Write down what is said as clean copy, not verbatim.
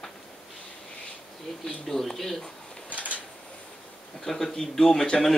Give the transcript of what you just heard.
Saya tidur je. Kalau kau tidur macam mana?